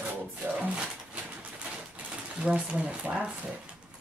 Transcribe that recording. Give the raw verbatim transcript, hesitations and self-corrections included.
Old, so rustling of plastic.